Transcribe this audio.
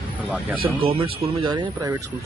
करवा के आता हूँ। Sir, government school में जा रहे हैं, प्राइवेट स्कूल?